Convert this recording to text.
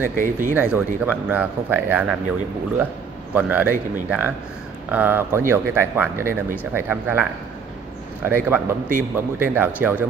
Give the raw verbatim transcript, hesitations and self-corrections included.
Cái ví này rồi thì các bạn không phải làm nhiều nhiệm vụ nữa. Còn ở đây thì mình đã uh, có nhiều cái tài khoản cho nên là mình sẽ phải tham gia lại. Ở đây các bạn bấm tim, bấm mũi tên đảo chiều cho.